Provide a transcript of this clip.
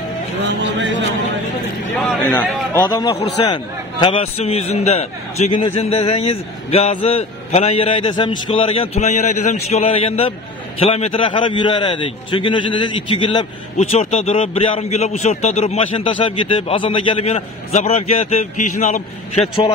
Aynan. Odamlar xursand, tabassum yuzunda. Chunki nechun desangiz, gazi falan yer haydasam ichki bo'lar ekan, tulan yer haydasam ichki bo'lar ekan deb kilometrga qarab yurar edik. Chunki nechun desangiz, 2 kunlab учёт da turib, 1,5 kunlab учёт da turib, mashina tashlab ketib, ozonda kelib yana заправка etib, peshini olib, shu.